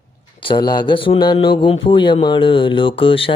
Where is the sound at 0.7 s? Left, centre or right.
Centre.